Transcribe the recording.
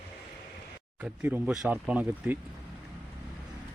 கத்தி ரொம்ப ஷார்ப்பான கத்தி.